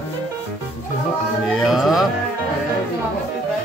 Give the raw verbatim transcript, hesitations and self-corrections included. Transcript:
Ja.